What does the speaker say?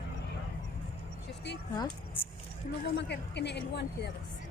شفتي؟ ها؟ كله ما كان ألوان كذا بس.